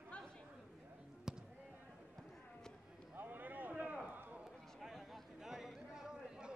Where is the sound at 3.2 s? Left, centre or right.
Right.